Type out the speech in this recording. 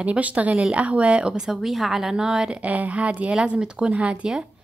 يعني بشتغل القهوة وبسويها على نار هادية، لازم تكون هادية.